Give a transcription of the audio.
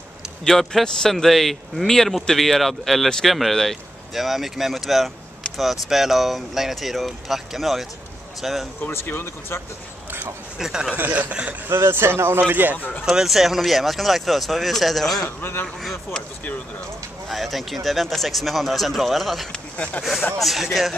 Gör pressen dig mer motiverad eller skrämmer det dig? Jag är mycket mer motiverad för att spela och längre tid och pracka med laget. Så det är väl. Kommer du skriva under kontraktet? Ja. Får väl se om de vill ge. Får väl se om de ger mig ett kontrakt först, får vi se det då. Ja, men om du får det, då skriver du under det. Nej, jag tänker ju inte vänta 6 månader och sen dra i alla fall.